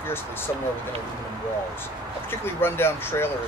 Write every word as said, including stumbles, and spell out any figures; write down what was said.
Fiercely somewhere within aluminum walls. A particularly run-down trailer.